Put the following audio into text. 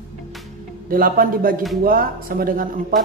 8 dibagi 2 sama dengan 4.